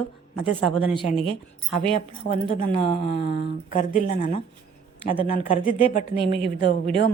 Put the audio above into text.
ಮತ್ತು ಸಾಬುದಾನಿ ಸಂಡಿಗೆ. ಹವೆ ಹಪ್ಪಳ ಒಂದು ನಾನು ಕರೆದಿಲ್ಲ, ನಾನು ಅದು ನಾನು ಕರೆದಿದ್ದೆ, ಬಟ್ ನಿಮಗೆ ಇದು ವಿಡಿಯೋ.